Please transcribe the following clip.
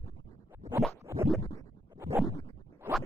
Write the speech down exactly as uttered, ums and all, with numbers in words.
(no speech)